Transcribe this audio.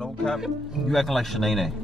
No cap. You acting like Shanae.